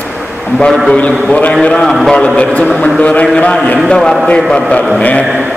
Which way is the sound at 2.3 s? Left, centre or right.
Left.